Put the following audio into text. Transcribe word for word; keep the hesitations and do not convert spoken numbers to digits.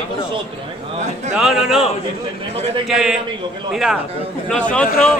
No, no, no. Que, mira, nosotros.